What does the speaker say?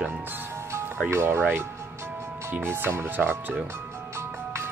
Are you alright? Do you need someone to talk to?